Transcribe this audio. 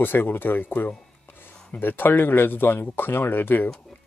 도색으로 되어 있고요. Metallic red도 아니고 그냥 red예요.